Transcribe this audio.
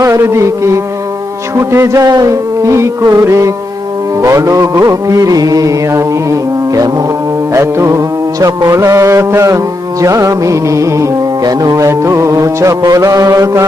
দিকে ছুটে যায় কি করে, বলো গো ফিরিয়ে আনি কেমন এত চপলতা যামিনী, কেন এত চপলতা।